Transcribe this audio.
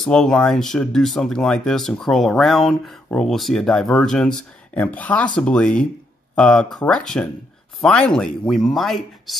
Slow line should do something like this and curl around, where we'll see a divergence and possibly a correction. Finally, we might